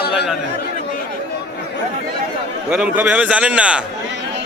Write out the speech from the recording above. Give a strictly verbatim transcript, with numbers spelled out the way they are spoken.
গরম কবে হবে জানেন না?